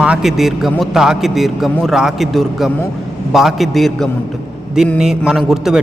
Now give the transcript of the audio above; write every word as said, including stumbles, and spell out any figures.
మాకి దీర్ఘము, తాకి దీర్ఘము, రాకి దుర్గము, బాకి దీర్ఘం ఉంటుంది. దీన్ని మనం గుర్తుపెట్టు.